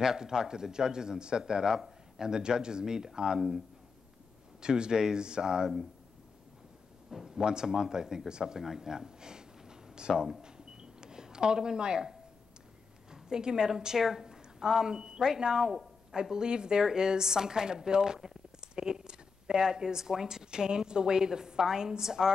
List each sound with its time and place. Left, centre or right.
0.0 s a woman's voice: centre
4.6 s a woman's voice: right
7.2 s a woman's voice: right
8.5 s speech: centre
10.4 s a sound: right
13.1 s a woman's voice: right